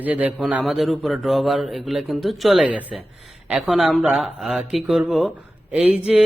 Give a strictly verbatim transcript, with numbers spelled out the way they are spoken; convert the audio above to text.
যে দেখুন, আমাদের উপরে ড্রবার এগুলো কিন্তু চলে গেছে। এখন আমরা কি করব, এই যে।